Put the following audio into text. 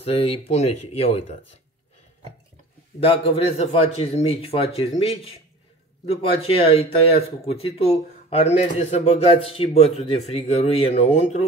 Să-i puneți, ia uitați. Dacă vreți să faceți mici, faceți mici. După aceea îi tăiați cu cuțitul. Ar merge să băgați și bățul de frigăruie înăuntru.